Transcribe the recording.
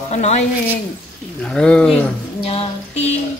Nó nói nhà tí.